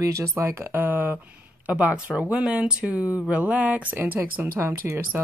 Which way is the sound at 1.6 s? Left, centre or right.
Centre.